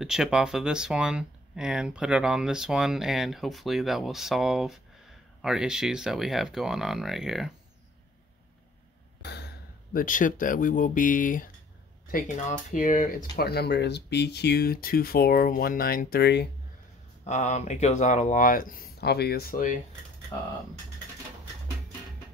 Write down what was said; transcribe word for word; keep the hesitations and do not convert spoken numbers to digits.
The chip off of this one and put it on this one, and hopefully that will solve our issues that we have going on right here. The chip that we will be taking off here, its part number is B Q two four one nine three. Um, it goes out a lot, obviously. Um,